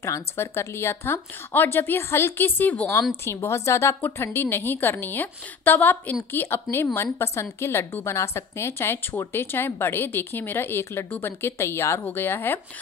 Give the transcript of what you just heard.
Transfer कर लिया था। और जब ये हल्की सी वार्म थी, बहुत ज़्यादा आपको ठंडी नहीं करनी है, तब आप इनकी अपने मनपसंद के लड्डू बना सकते हैं, चाहे छोटे चाहे बड़े। देखिए मेरा एक लड्डू बनके तैयार हो गया है।